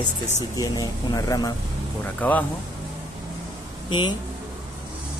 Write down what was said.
Este sí tiene una rama por acá abajo. Y